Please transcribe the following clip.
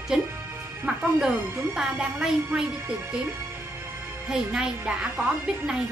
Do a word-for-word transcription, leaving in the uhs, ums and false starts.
Chính mà con đường chúng ta đang loay hoay đi tìm kiếm thì nay đã có Bitnay.